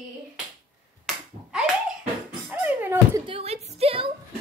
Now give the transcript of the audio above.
I don't even know what to do. It's still.